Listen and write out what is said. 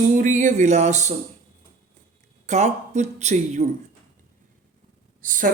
சூரிய விலாசம் காப்புச் செய்யுள்.